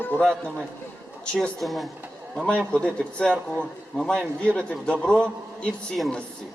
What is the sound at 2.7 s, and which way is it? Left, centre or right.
A man's voice, centre.